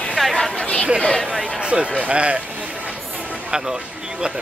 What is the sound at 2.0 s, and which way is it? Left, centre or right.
Speech, right.